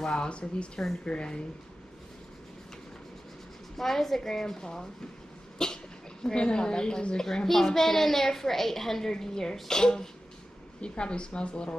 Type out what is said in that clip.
Wow, so he's turned gray. Mine is a grandpa. Grandpa Yours is a grandpa. He's been in there for 800 years, so. He probably smells a little.